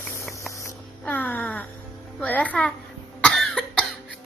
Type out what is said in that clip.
หมดแล้วค่ะ